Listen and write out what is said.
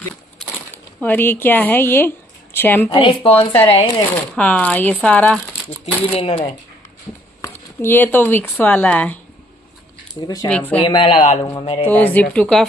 और ये क्या है, ये शैम्पू। अरे स्पॉन्सर है ये देखो। हाँ ये सारा, ये तीन इन्होंने। ये तो विक्स वाला है। देखो शैम्पू ये मैं लगा लूंगा मेरे तो जिप्टू का।